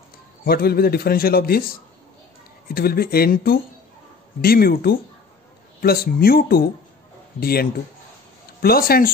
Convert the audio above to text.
What will be the differential of this? It will be N2 d mu 2 plus mu 2 dN2 plus and.